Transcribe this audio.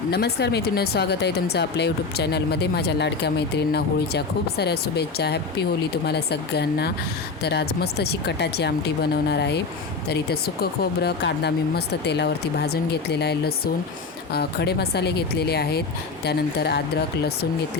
नमस्कार मैत्रिणी, स्वागत आहे तुमचं आपल्या यूट्यूब चॅनलमध्ये. माझ्या लाडक्या मैत्रिणींना होळीच्या खूप साऱ्या शुभेच्छा. हॅप्पी होली तुम्हाला सगळ्यांना. तर आज मस्त अशी कटाची आमटी बनवणार आहे. तर इथं सुकं खोबरं, कांदा मी मस्त तेलावरती भाजून घेतलेला आहे, लसूण, खडे मसाले घेतलेले आहेत, त्यानंतर अद्रक लसूण घेतले.